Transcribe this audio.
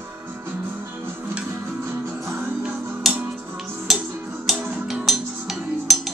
(no speech)